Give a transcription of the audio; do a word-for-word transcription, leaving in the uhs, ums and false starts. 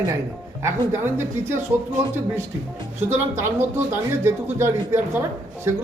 নেয়নি। এখন জানেন যে পিচের শত্রু হচ্ছে বৃষ্টি, সুতরাং তার মধ্যেও দাঁড়িয়ে যেটুকু যা রিপেয়ার করার সেগুলো।